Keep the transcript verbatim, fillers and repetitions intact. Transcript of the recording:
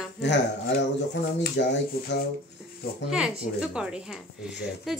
হ্যাঁ, আর যখন আমি যাই কোথাও তখন হ্যাঁ, সে তো করে, হ্যাঁ। তো।